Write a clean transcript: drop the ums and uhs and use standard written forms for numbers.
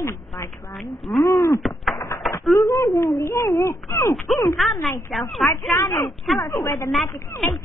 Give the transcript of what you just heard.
Bartron. Calm thyself, Bartron, and tell us where the magic space